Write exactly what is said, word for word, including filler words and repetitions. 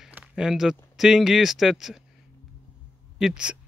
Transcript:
And the thing is that it